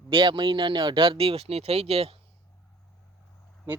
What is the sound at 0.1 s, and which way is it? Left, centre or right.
Speech, right.